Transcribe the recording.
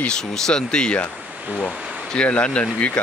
避暑胜地啊，有无？这个南仁渔港。